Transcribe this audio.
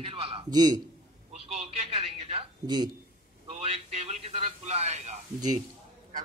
वाला जी। उसको ओके करेंगे जब जी, तो वो एक टेबल की तरह खुला आएगा। जी।